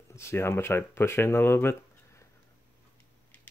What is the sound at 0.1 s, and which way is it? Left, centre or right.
Speech, left.